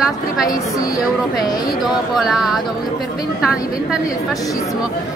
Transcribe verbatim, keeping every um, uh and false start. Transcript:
Altri paesi europei dopo, la, dopo che per vent'anni, i vent'anni del fascismo.